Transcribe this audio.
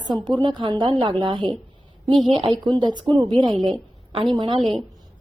संपूर्ण खानदान लागलं आहे. मी हे ऐकून दचकून उभी राहिले आणि म्हणाले.